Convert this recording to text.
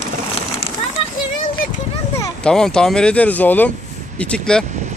Baba kırıldı kırıldı. Tamam, tamir ederiz oğlum. İtikle.